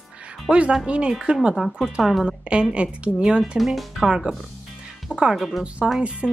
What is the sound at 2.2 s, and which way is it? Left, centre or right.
A woman's voice, right.